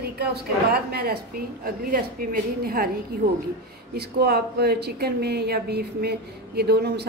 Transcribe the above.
तरीका। उसके बाद मैं रेसिपी, अगली रेसिपी मेरी निहारी की होगी। इसको आप चिकन में या बीफ में, ये दोनों।